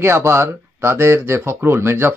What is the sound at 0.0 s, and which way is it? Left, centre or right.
Speech, right.